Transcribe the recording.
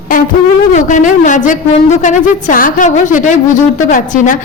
এতগুলো দোকানের মাঝে কোন দোকানে যে চা খাবো সেটাই বুঝে উঠতে পারছি না।